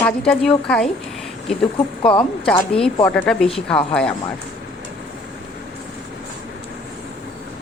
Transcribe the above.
ভাজি টাজিও খাই, কিন্তু খুব কম। চা দিয়েই পরোটাটা বেশি খাওয়া হয় আমার।